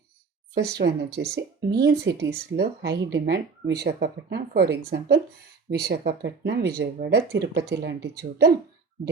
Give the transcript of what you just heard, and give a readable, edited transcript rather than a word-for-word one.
First one వచ్చేసి main సిటీస్లో high demand Visakhapatnam. For example Visakhapatnam, Vijayawada, Tirupati లాంటి చోట.